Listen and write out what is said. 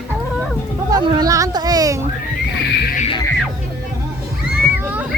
มาเบิ่งหลานตัวเอง